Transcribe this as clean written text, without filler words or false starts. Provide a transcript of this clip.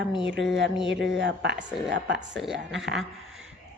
มีเรือมีเรือปะเสือปะเสือนะคะ